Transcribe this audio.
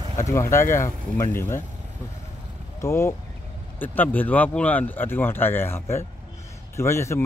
अतिक्रमण हटाया गया मंडी में, तो इतना भेदभावपूर्ण अतिक्रमण हटाया गया यहाँ पे कि भाई जैसे।